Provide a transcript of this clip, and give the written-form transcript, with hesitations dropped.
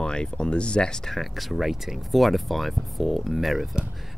On the Zest Hacks rating, 4 out of 5 for Meriva.